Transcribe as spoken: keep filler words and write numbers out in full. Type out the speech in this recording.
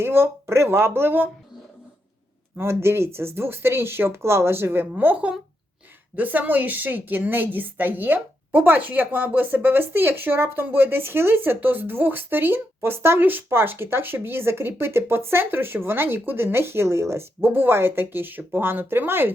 Привабливо. Ну, от дивіться, з двох сторін ще обклала живим мохом. До самої шийки не дістає. Побачу, як вона буде себе вести. Якщо раптом буде десь хилитися, то з двох сторін поставлю шпажки, так, щоб її закріпити по центру, щоб вона нікуди не хилилась. Бо буває таке, що погано тримають.